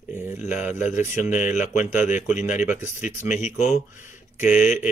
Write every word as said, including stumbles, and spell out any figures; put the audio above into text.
Eh, la, la dirección de la cuenta de Culinary Backstreets México, que